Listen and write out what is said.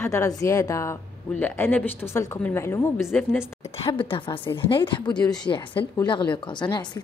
هضره زيادة ولا أنا باش توصلكم المعلومة، بزاف ناس تحب التفاصيل. هنايا تحبوا ديروا شوية عسل ولا غلوكوز، أنا عسل.